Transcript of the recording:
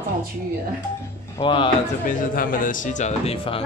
这种区域了。哇，这边是他们的洗澡的地方。